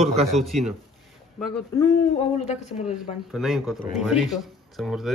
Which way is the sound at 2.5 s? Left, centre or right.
Left.